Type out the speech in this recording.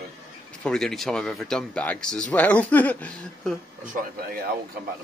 It's probably the only time I've ever done bags as well. That's right, but again, I won't come back.